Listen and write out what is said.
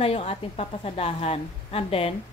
Na yung ating papasadahan. And then,